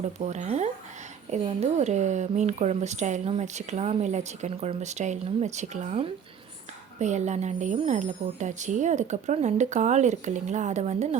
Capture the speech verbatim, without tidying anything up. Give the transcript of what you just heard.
போகிறேன். இது வந்து ஒரு மீன் குழம்பு ஸ்டைல்னும் வச்சுக்கலாம், இல்லை சிக்கன் குழம்பு ஸ்டைல்னும் வச்சுக்கலாம். இப்போ எல்லா நண்டையும் நான் அதில் போட்டாச்சு. அதுக்கப்புறம் நண்டு கால் இருக்குது இல்லைங்களா, அதை வந்து நான்.